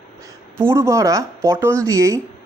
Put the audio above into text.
পুর ভরা পটল দিয়েই।